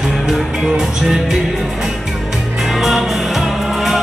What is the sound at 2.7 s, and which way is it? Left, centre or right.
Music, centre.